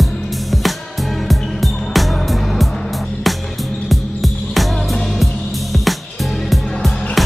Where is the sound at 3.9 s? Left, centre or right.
Centre.